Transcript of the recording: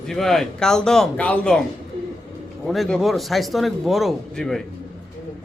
জি ভাই। কালদম। কালদম। অনেক বড় সাইজ তো, অনেক বড়। জি ভাই।